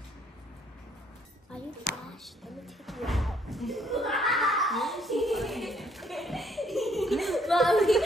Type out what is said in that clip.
Are you trash? Let me take you out. Mommy.